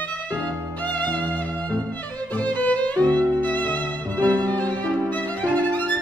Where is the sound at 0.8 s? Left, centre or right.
Left.